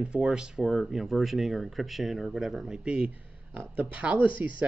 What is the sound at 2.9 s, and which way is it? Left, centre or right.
Speech, centre.